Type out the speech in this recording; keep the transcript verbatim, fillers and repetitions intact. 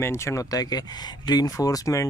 Mention होता है कि रीइंफोर्समेंट।